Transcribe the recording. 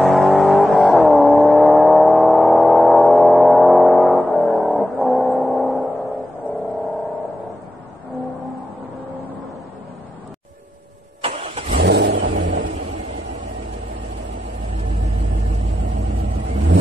(no speech)